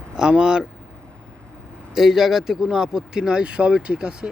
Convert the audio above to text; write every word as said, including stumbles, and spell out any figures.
আমার এই জায়গাতে কোনো আপত্তি নাই, সবই ঠিক আছে।